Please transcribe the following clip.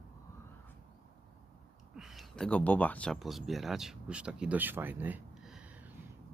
Tego boba trzeba pozbierać, już taki dość fajny.